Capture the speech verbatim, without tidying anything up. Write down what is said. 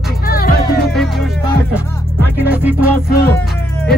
Mas tudo bem, meus parça, aqui na situação.